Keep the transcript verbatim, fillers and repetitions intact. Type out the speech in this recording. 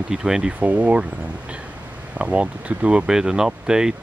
twenty twenty-four, and I wanted to do a bit an update.